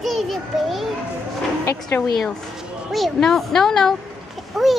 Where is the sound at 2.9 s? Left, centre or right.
Centre.